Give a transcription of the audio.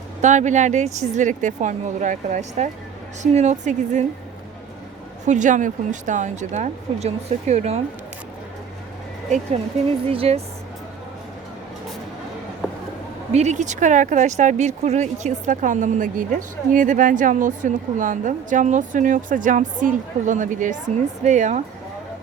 Darbelerde çizilerek deforme olur arkadaşlar. Şimdi Note 8'in full cam yapılmış daha önceden. Full camı söküyorum. Ekranı temizleyeceğiz. 1-2 çıkar arkadaşlar. Bir kuru, iki ıslak anlamına gelir. Yine de ben cam losyonu kullandım. Cam losyonu yoksa cam sil kullanabilirsiniz veya